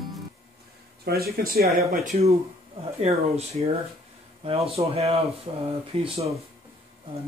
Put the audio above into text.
So as you can see, I have my two arrows here. I also have a piece of